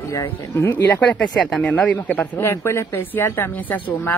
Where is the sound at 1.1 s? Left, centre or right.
Centre.